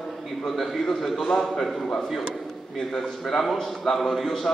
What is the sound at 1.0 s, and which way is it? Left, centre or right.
Speech, centre.